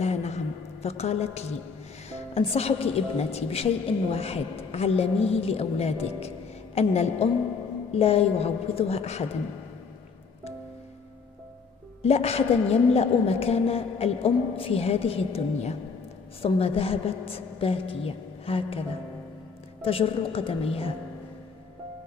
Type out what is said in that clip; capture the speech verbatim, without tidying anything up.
نعم. فقالت لي: أنصحك ابنتي بشيء واحد علمية لأولادك، أن الأم لا يعوضها أحدا، لا أحدا يملأ مكان الأم في هذه الدنيا. ثم ذهبت باكية هكذا تجر قدميها.